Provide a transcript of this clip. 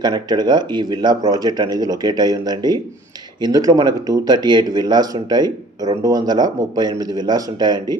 కనెక్టెడ్గా ఈ villa project అనేది locate అయి ఉందండి. ఇందులో మనకు 238 విల్లాస్ ఉంటాయి, 238 విల్లాస్ ఉంటాయండి.